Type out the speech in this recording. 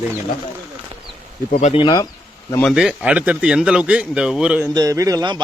இப்போ பார்த்தீங்கன்னா நம்ம வந்து அடுத்தடுத்து எந்த அளவுக்கு இந்த ஊர் இந்த வீடுகள்லாம்.